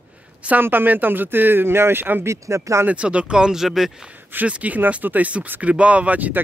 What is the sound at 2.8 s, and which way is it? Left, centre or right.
Speech, right.